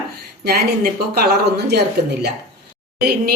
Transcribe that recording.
ഞാൻ ഇന്നിപ്പോൾ കളറൊന്നും ചേർക്കുന്നില്ല. ഇനി.